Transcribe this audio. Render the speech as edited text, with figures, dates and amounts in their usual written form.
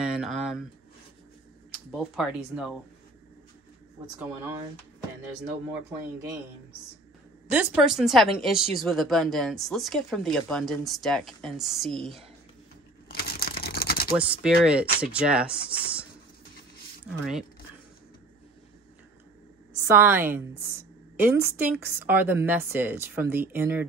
And both parties know what's going on, and there's no more playing games. This person's having issues with abundance. Let's get from the abundance deck and see what spirit suggests. All right. Signs. Instincts are the message from the inner